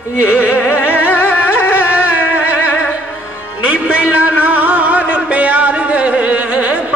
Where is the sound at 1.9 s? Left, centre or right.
Right.